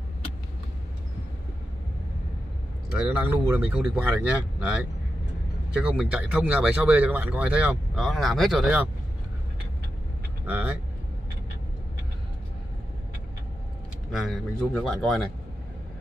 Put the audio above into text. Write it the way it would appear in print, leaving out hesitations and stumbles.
Đấy, nó đang nu là mình không đi qua được nha. Đấy. Chứ không mình chạy thông ra 76B cho các bạn coi, thấy không? Đó, làm hết rồi thấy không? Đấy. Này, mình zoom cho các bạn coi này.